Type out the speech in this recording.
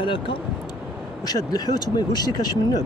هكا وشاد الحوت وما يقولش لك اش من نوع.